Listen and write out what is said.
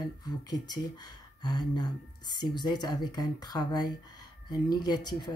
Vous quittez un homme. Si vous êtes avec un travail négatif.